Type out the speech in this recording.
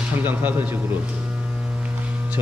3장 4선식으로.